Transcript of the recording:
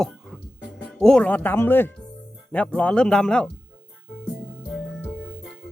โอ้หลอดดำเลย นะครับหลอดเริ่มดำแล้ว